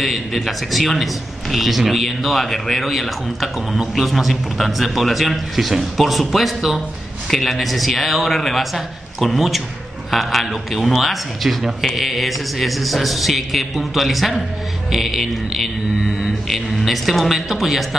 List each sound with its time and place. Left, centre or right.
0.0 s a man's voice: centre